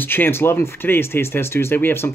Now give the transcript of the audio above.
Chance Love, and for today's Taste Test Tuesday, we have something